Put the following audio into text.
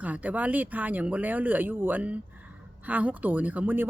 ค่ะ แต่ว่ารีดผ้าหยังบ่แล้ว เหลืออยู่อันห้าหกโตนี่ค่ะ มื้อนี้